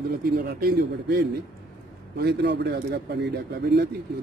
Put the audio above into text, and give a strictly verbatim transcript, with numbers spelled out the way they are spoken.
හදලා තියෙන රටේ ඉඳි ඔබට පේන්නේ. මම හිතනවා ඔබට වැදගත් පණිවිඩයක් ලැබෙන්න ඇති.